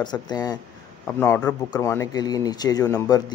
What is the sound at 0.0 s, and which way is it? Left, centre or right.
Speech, centre.